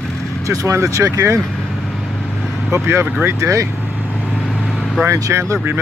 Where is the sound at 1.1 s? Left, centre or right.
Right.